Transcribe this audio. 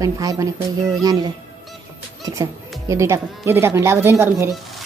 5 भनेको यो यहाँनिर ठिक छ। यो दुईटा पोइन्टलाई अब जोइन गरौँ फेरि।